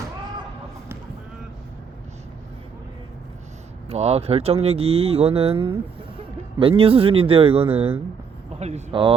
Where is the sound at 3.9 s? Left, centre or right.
Right.